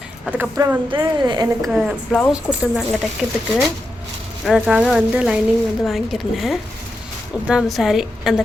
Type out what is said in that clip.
அதுக்கப்புறம் வந்து எனக்கு ப்ளவுஸ் கொடுத்துருந்தாங்க தைக்கிறதுக்கு. அதுக்காக வந்து லைனிங் வந்து வாங்கியிருந்தேன். இதுதான் அந்த சாரீ. அந்த.